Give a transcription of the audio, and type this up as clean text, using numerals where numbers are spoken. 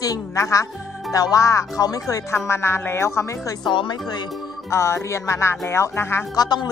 ริงนะคะ แต่ว่าเขาไม่เคยทำมานานแล้วเขาไม่เคยซ้อมไม่เคย เรียนมานานแล้วนะคะ ก็ต้อง